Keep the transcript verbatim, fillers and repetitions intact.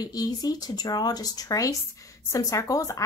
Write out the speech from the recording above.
Easy to draw, just trace some circles.